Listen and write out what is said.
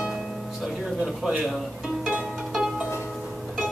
So here I'm going to play a.